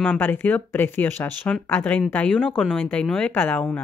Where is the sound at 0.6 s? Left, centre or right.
Left.